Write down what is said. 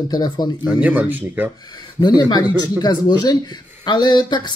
Telefon. A nie ma licznika. No nie ma licznika złożeń, ale tak.